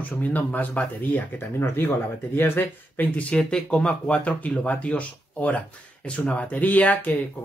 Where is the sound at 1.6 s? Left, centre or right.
Left.